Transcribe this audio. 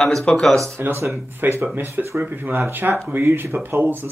Podcast. And also Facebook Misfits group if you want to have a chat. We usually put polls and